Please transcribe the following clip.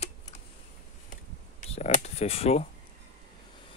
Certo? Fechou.